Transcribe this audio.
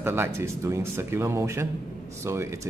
Satellite is doing circular motion, so it